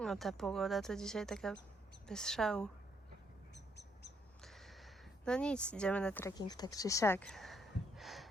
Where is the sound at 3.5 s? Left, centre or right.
Left.